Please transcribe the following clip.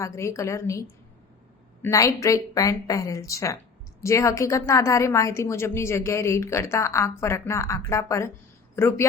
Grey કલરની night track pant પહેરેલ છે. જે હકીકતના આધારે માહિતી મુજબની જગ્યાએ રેડ કરતા આંખ ફરકના આંકડા પર રૂપિયા.